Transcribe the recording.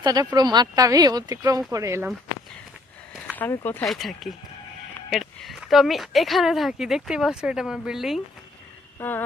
রাস্তাটা পুরো মাঠটা আমি অতিক্রম করে এলাম। আমি কোথায় থাকি? তো আমি এখানে থাকি, দেখতেই পাচ্ছ এটা আমার বিল্ডিং।